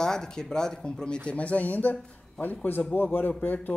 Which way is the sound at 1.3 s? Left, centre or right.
Left.